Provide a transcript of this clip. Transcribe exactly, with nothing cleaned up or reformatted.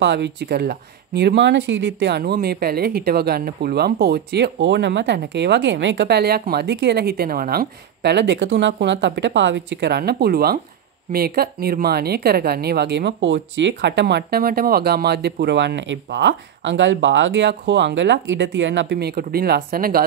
පාවිච්චි කරලා. නිර්මාණශීලීත්වය අනුව මේ පැලය හිටව ගන්න පුළුවන් පෝච්චියේ ඕනම තැනක. ඒ වගේම එක පැලයක් මදි කියලා හිතෙනවා නම් පැල දෙක තුනක් වුණත් අපිට පාවිච්චි කරන්න පුළුවන් මේක නිර්මාණය කරගන්න. ඒ වගේම පෝච්චියේ කට මට්ටමටම වගා මාධ්‍ය පුරවන්න එපා. අඟල් භාගයක් හෝ අඟලක් ඉඩ තියන්න අපි මේකට උඩින් ලස්සන ගල්.